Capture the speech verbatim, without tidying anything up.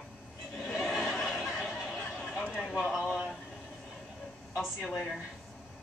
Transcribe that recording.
Okay, well, I'll, uh, I'll see you later.